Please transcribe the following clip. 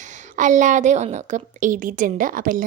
അല്ലാതെ ഒന്നൊക്കെ എഴുതിയിട്ടുണ്ട്. അപ്പോൾ എല്ലാം.